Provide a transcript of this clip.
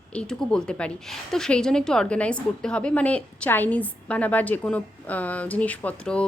এইটুকু বলতে পারি। তো সেই জন্য একটু অর্গানাইজ করতে হবে, মানে চাইনিজ বানাবার যে কোনো জিনিসপত্র।